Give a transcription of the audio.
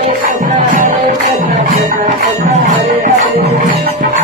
Krishna Hare Krishna Krishna Krishna Hare Hare.